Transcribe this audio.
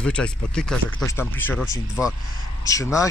Zazwyczaj spotyka, że ktoś tam pisze rocznik 2.13.